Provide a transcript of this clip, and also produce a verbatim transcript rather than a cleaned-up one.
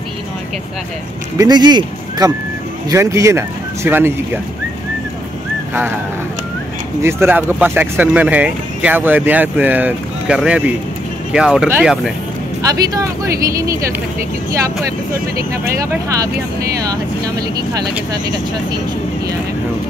Scene और कैसा है। बिंदु जी कम ज्वाइन कीजिए ना शिवानी जी का। हाँ हाँ हाँ, जिस तरह आपके पास एक्शन मैन है, क्या नया कर रहे हैं अभी, क्या ऑर्डर किया आपने? अभी तो हमको रिवील ही नहीं कर सकते क्योंकि आपको एपिसोड में देखना पड़ेगा। बट हाँ, अभी हमने हसीना मलिक की खाला के साथ एक अच्छा सीन शूट किया है।